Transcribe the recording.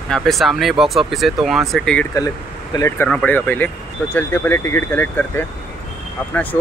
यहाँ पे सामने ही बॉक्स ऑफिस है, तो वहाँ से टिकट कलेक्ट करना पड़ेगा पहले। तो चलते पहले टिकट कलेक्ट करते हैं। अपना शो।